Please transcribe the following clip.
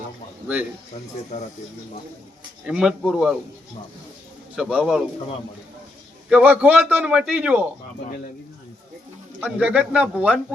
ભાઈ હિંમતપુર વાળું, સભા વાળું કે વખો તો ને મટી જો અને જગતના ભુવન.